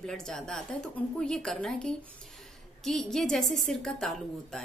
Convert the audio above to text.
Blood ज़्यादा आता है, तो उनको ये करना है कि ये जैसे सिर का तालू होता है।